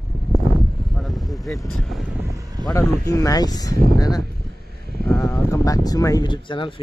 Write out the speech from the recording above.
What are looking great, what are looking nice, होइन? Welcome back to my YouTube channel.